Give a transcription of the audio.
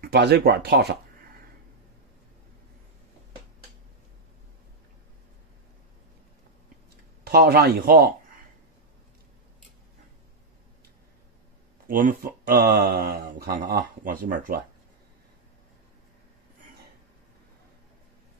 把这管套上。套上以后，我们我看看啊，往这边转。